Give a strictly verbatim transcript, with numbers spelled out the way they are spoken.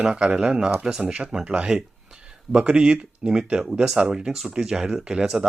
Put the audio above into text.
कार्यालयानं आपल्या संदेशात म्हटलं आहे. बकरी ईद निमित्त उद्या सार्वजनिक सुट्टी जाहीर केल्याचा.